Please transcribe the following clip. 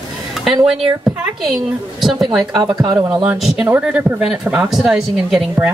And when you're packing something like avocado in a lunch, in order to prevent it from oxidizing and getting brown,